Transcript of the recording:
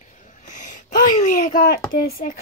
Finally, I got this.